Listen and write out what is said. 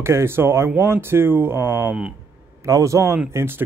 Okay, so I want to, I was on Instagram.